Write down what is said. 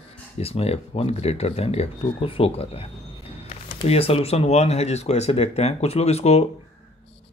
इसमें F1 greater than F2 को show कर रहा है। तो ये सोल्यूशन 1 है जिसको ऐसे देखते हैं। कुछ लोग इसको